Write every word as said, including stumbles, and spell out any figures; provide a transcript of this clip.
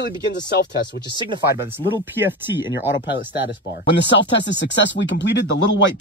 It begins a self-test, which is signified by this little P F T in your autopilot status bar. When the self-test is successfully completed, the little white